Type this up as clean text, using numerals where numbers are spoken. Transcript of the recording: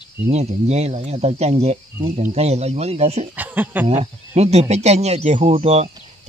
Thì như tiền dê là như tao chanh dê, như tiền cây là vô đi đó xí. Nó từ cái chanh nhẹ chỉ hù cho.